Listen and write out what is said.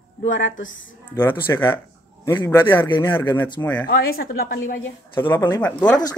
200. 200 ya, Kak. Ini berarti harga ini harga net semua ya? Oh, ini 185 aja. 185, 200.